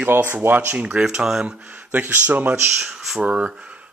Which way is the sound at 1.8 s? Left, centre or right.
Right.